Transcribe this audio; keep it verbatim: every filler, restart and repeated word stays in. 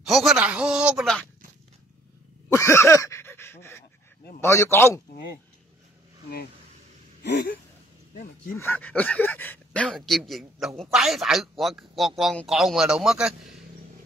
Hốt hết à, hốt hết à. Bao nhiêu con? Nghe. Nghe. Đấy mà chim. Đấy mà chim gì đâu cũng quái tại con con con con mà đâu mất á.